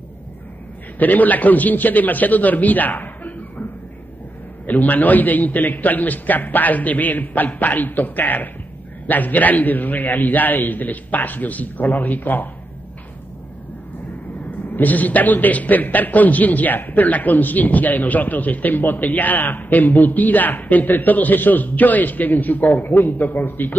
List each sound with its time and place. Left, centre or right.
0.9 s a man's voice: left
4.6 s a man's voice: left
14.7 s a man's voice: left